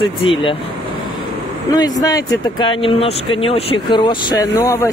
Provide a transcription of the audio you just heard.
Посадили. Ну и знаете, такая немножко не очень хорошая новость.